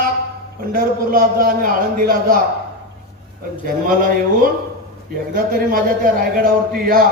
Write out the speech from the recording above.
पंढरपूरला जा आणि आळंदीला जा, पण जन्माला येऊन एकदा तरी माझ्या त्या रायगडावरती या.